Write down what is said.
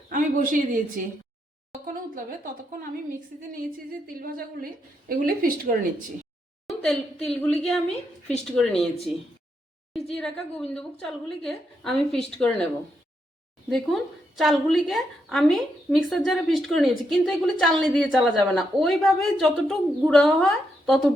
আমি বসিয়ে দিয়েছি। যতক্ষণ উতলাবে ততক্ষণ আমি মিক্সিতে নিয়েছি যে তিল ভাজাগুলি, এগুলি ফিস্ট করে নিচ্ছি। তিলগুলিকে আমি ফিস্ট করে নিয়েছি। ভিজিয়ে রাখা গোবিন্দভোগ চালগুলিকে আমি ফিস্ট করে নেব। দেখুন, চালগুলিকে আমি মিক্সার জারে ফিস্ট করে নিয়েছি, কিন্তু এগুলি চালনি দিয়ে চালা যাবে না। ওইভাবে যতটুকু গুঁড়া হয় তত।